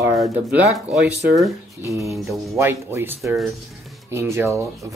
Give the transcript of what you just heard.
Are the black oyster and the white oyster angel.